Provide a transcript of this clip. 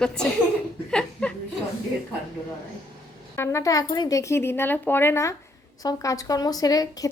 করছে। রান্নাটা এখনই দেখিয়ে দিই, নাহলে পরে না সব কাজকর্ম সেরে খেতে।